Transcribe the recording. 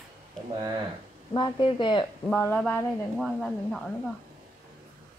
Đúng mà. Ba kêu kìa, bò lại ba đây, đừng quan tâm điện thoại nữa con.